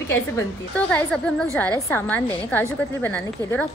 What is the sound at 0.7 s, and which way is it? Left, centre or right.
A woman's voice, centre.